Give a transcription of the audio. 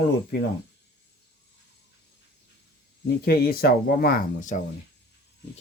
รูดพี่น้อง นี่แค่อีเสาบ่มาเมื่อเช้านี่